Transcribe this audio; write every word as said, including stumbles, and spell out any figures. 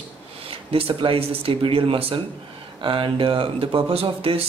This supplies the stapedial muscle, and uh, the purpose of this